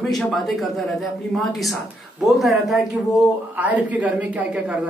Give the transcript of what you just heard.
हमेशा बातें करता रहता है अपनी माँ के साथ, बोलता रहता है कि वो आरिफ के घर में क्या क्या करता।